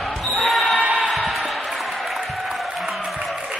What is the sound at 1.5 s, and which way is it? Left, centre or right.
Music, centre.